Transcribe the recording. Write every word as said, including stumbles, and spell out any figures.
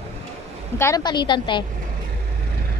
Magkano palitan, te?